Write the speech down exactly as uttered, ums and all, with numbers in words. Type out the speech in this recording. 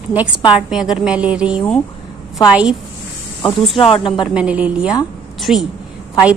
Next part में अगर मैं ले रही हूँ फाइव और दूसरा ऑड नंबर मैंने ले लिया थ्री, फाइव।